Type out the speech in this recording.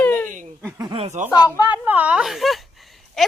เอง 2 วันหมอ.